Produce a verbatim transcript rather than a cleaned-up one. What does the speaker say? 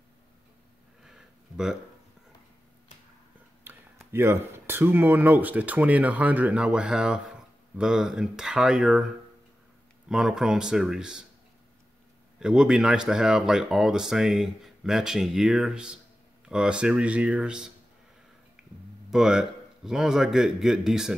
But yeah, two more notes, the twenty and a hundred, and I will have the entire monochrome series. It would be nice to have like all the same matching years, uh, series years. But as long as I get good, decent